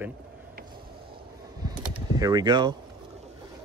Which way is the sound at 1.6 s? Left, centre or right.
Centre.